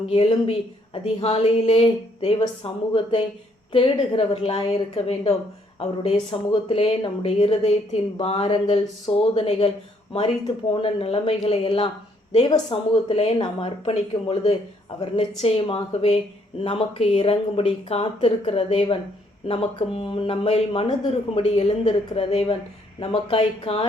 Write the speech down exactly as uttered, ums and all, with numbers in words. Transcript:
எழும்பி அதிகாலையிலே தேவ சமூகத்தை தேடுகிறவர்களாக இருக்க வேண்டும். அவருடைய சமூகத்திலே நம்முடைய இருதயத்தின் பாரங்கள், சோதனைகள், மரித்து போன நிலைமைகளை எல்லாம் தேவ சமூகத்திலே நாம் அர்ப்பணிக்கும் பொழுது அவர் நிச்சயமாகவே நமக்கு இறங்கும்படி காத்திருக்கிற தேவன், நமக்கு நம்மை மனதுருகும்படி எழுந்திருக்கிற தேவன், நமக்காய்.